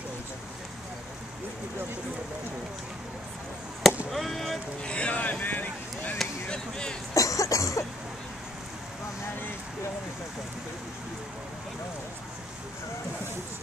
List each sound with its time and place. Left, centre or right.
4.1 s speech: centre
4.8 s speech: left
6.5 s speech: centre
7.2 s cough: left